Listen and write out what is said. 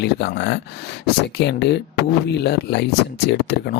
சொல்லியிருக்காங்க. Second, two wheeler licence எடுத்திருக்கணும்.